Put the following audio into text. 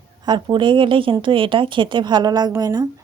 আর পুড়ে গেলে কিন্তু এটা খেতে ভালো লাগবে না।